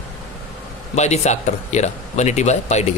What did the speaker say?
By the factor, ये रहा 180 by pi degree.